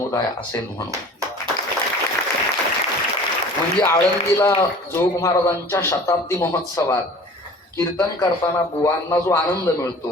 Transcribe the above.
समुदाय असेल म्हणून. म्हणजे आळंदीला जोग महाराजांच्या शताब्दी महोत्सवात कीर्तन करताना बुवांना जो आनंद मिळतो.